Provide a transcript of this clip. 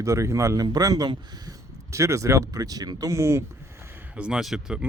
Оригінальним брендом через ряд причин. Тому, значить,